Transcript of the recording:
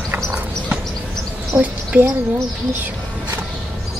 Olha que pera, né? Um bicho.